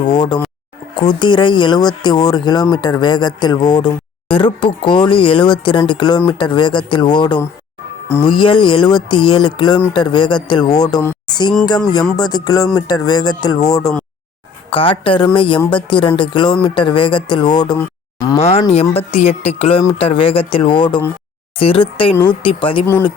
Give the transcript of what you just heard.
ஓடும். குதிரை 71 கிலோமீட்டர் வேகத்தில் ஓடும். நெருப்பு கோழி 72 கிலோமீட்டர் வேகத்தில் ஓடும். முயல் 77 கிலோமீட்டர் வேகத்தில் ஓடும். சிங்கம் 80 கிலோமீட்டர் வேகத்தில் ஓடும். காட்டெருமை 82 கிலோமீட்டர் வேகத்தில் ஓடும். மான் 88 கிலோமீட்டர் வேகத்தில் ஓடும். சிறுத்தை 113.